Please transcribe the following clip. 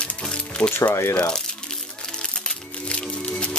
We'll try it out.